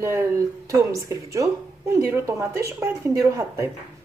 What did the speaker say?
الثوم نسكرفجوه ونديرو طوماطيش وبعد كنديروها طيب.